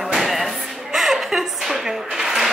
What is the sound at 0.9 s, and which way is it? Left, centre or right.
Zipper, centre.